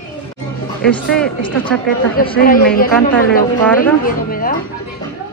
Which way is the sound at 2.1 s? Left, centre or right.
Left.